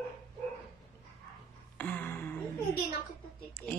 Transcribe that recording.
Hindi na kita titignan.